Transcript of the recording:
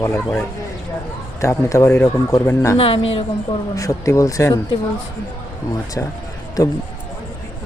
বলার পরে। তা আপনি তো আবার এরকম করবেন না? না, আমি এরকম করব না। সত্যি বলছেন? সত্যি বলছি। ও আচ্ছা, তো।